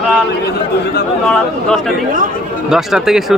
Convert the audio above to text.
10টা থেকে। 10টা থেকে শুরু।